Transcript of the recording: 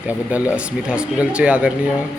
त्याबद्दल स्मित हॉस्पिटलचे आदरणीय.